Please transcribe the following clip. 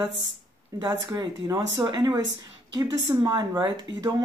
That's great, you know. So anyways, keep this in mind, right? You don't